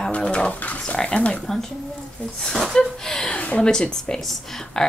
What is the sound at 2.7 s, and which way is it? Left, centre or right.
Speech, centre.